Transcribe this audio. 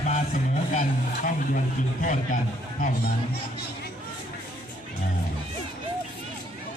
มาเสมอกันต้องดวลจุดโทษกันเท่านั้น